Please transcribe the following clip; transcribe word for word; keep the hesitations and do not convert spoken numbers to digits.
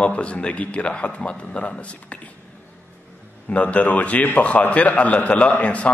په زندگی کې راحت ماته نه را نصیب کوي. نو د روژې په خاطر الله تعالی انسان.